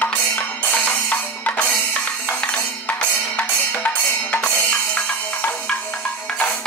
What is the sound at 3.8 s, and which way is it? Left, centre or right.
Drum, left.